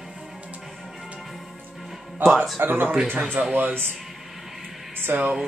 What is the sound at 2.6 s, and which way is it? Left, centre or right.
Speech, right.